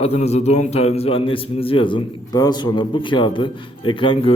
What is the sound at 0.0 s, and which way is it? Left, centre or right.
A man's voice, left.